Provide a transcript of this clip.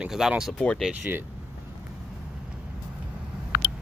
Because I don't support that shit.